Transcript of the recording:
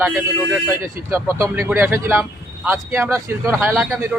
হাইলাকান্দি রোডের সাইডে শিলচর প্রথম লিঙ্গুড়ে এসেছিলাম। আজকে আমরা শিলচর হাইলাকান্দি রোড।